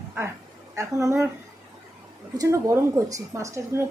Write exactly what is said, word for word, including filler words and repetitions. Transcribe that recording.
আর এখন আমার প্রচণ্ড গরম করছে, মাছ টাছগুলো।